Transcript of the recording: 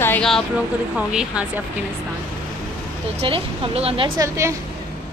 आएगा, आप लोगों को दिखाऊंगी यहाँ से अफ़गानिस्तान। तो चले हम लोग अंदर चलते हैं।